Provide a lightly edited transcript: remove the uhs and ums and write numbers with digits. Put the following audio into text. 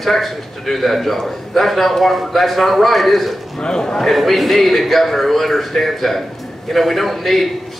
Texans to do that job. That's not right, is it? No. And we need a governor who understands that. You know, we don't need